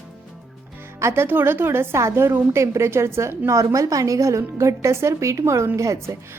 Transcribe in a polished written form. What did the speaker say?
आता थोडं थोडं साधं रूम टेम्परेचरचं नॉर्मल पाणी घालून घट्टसर पीठ मळून घ्यायचं आहे.